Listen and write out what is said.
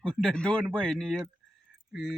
कुठे दोन बहिणी एक.